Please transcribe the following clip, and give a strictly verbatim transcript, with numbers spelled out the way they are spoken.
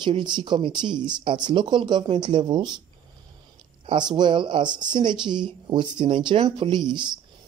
Security committees at local government levels, as well as synergy with the Nigerian Police.